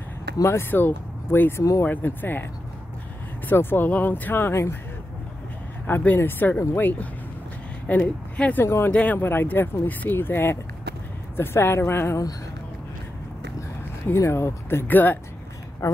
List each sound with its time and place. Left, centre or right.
0.4 s speech: left
1.6 s speech: left
1.9 s speech: left
3.4 s speech: left
5.9 s speech: left
8.5 s speech: left
14.1 s speech: left
15.8 s speech: left